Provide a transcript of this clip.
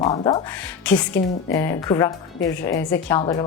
Zamanda keskin, kıvrak bir zekaları.